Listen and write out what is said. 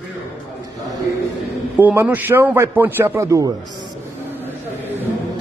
Uma no chão, vai pontear para duas.